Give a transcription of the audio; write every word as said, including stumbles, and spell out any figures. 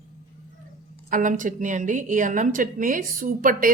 అల్లం చట్నీ అండి. ఈ అల్లం చట్నీ సూపర్ టేస్ట్.